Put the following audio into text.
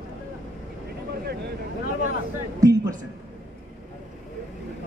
3%।